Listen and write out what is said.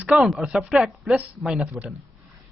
Discount और subtract plus minus button है।